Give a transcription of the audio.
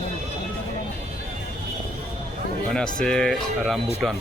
ওখানে আছে রামবুটান।